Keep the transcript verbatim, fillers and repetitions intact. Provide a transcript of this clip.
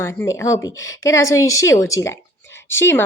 နှစ်ဟုတ်ပြီ။ကဲဒါဆိုရင်ရှေ့ကိုကြည့်လိုက်။ရှေ့မှာ။